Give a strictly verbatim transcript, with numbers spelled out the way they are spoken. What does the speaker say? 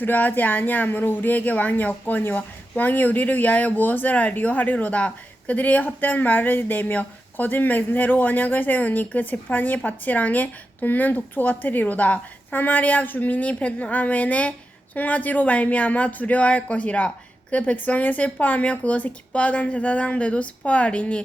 두려워하지 아니하므로 우리에게 왕이 없거니와 왕이 우리를 위하여 무엇을 하리요 하리로다. 그들이 헛된 말을 내며 거짓 맹세로 언약을 세우니 그 재판이 밭이랑에 돋는 독초 같으리로다. 사마리아 주민이 벤아웬의 송아지로 말미암아 두려워할 것이라. 그 백성이 슬퍼하며 그것에 기뻐하던 제사장들도 슬퍼하리니.